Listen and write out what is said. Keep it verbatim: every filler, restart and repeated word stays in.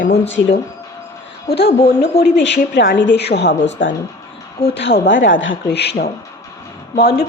কেমন ছিল? কোথাও বন্য পরিবেশে প্রাণীদের সহাবস্থান, কোথাও বা রাধাকৃষ্ণ। মণ্ডপ।